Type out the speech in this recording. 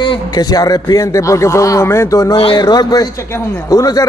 Que se arrepiente porque fue un momento, no es error, pues. Dicho que es un error. Uno se